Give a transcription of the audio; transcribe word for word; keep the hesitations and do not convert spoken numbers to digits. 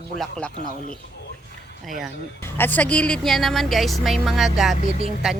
Bulaklak na uli. Ayan. At sa gilid niya naman guys, may mga gabi ding tanim.